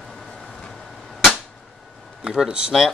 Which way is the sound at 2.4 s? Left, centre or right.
Right.